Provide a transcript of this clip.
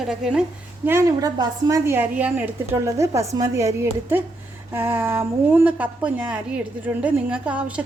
കിടക്കുകയാണ്. ഞാനിവിടെ ബസ്മതി അരിയാണ് എടുത്തിട്ടുള്ളത്. ബസ്മതി അരി എടുത്ത് 3 കപ്പ് ഞാൻ അരി എടുത്തിട്ടുണ്ട്. നിങ്ങൾക്ക്.